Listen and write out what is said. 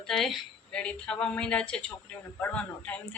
બધાએ રેડી થવા માંડ્યા છે, છોકરીઓને પડવાનો ટાઈમ.